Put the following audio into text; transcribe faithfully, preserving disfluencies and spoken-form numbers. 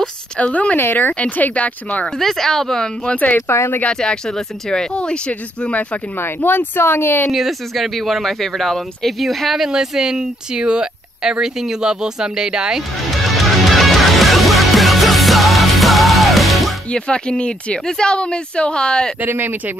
Illuminator, and Take Back Tomorrow. This album, once I finally got to actually listen to it, holy shit, just blew my fucking mind. One song in, knew this was gonna be one of my favorite albums. If you haven't listened to Everything You Love Will Someday Die, you fucking need to. This album is so hot that it made me take my